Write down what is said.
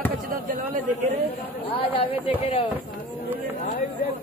जलवाले देखे रे आज हमें देखे रहो।